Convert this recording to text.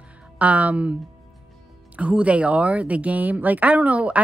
Who they are, the game. Like, I don't know.